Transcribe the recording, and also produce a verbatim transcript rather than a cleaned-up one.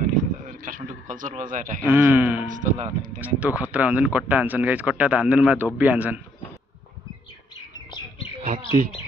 काठमाडौँको कल्चर बजाएर राखेको। त्यस्तो खतरा हुन्छ नि, कट्टा हान्छन् गाइज, कट्टा त हान्दैन, धोबी हान्छन्। हात्ती।